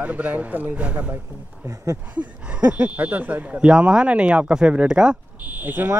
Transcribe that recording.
हर brand का मिल जाएगा bike में। हटो साइड कर। यामाहा ना नहीं आपका फेवरेट का? इसमें।